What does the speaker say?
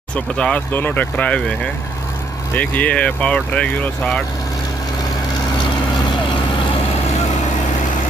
150 दोनों ट्रैक्टर आए हुए हैं। एक ये है power track euro 60।